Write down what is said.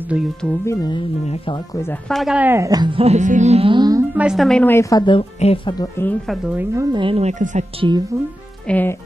Do YouTube, né? Não é aquela coisa, fala galera! Assim, mas também não é enfadonho, né? Não é cansativo. É.